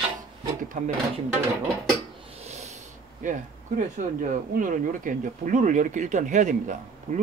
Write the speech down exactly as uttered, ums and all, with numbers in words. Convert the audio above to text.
이렇게 판매를 하시면 돼요. 예, 그래서 이제 오늘은 이렇게 이제 분류를 이렇게 일단 해야 됩니다. 분류.